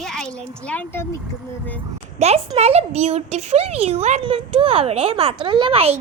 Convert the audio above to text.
ഐലൻഡിലാണ് കേട്ടോ നിൽക്കുന്നത്. ഗൈസ്, നല്ല ബ്യൂട്ടിഫുൾ വ്യൂ ആയിരുന്നു കേട്ടോ അവിടെ. മാത്രമല്ല.